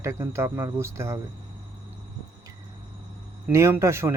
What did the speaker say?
এটা কিন্তু আপনার বুঝতে হবে। নিয়মটা শুনে।